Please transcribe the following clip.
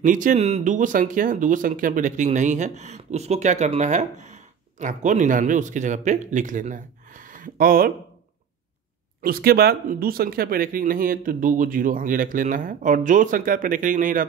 नीचे दो संख्या है, दो संख्या पे रेकरिंग नहीं है, तो उसको क्या करना है, आपको 99 उसकी जगह पे लिख लेना है। और उसके बाद दो संख्या पे रेकरिंग नहीं है तो दो गो जीरो आगे रख लेना है, और जो संख्या पे रेकरिंग नहीं रहता।